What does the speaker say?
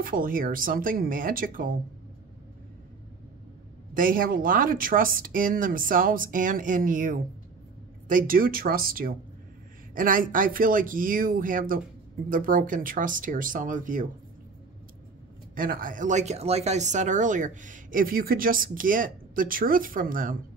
Here, something magical. They have a lot of trust in themselves and in you. They do trust you. And I feel like you have the broken trust here, some of you. And like I said earlier, if you could just get the truth from them.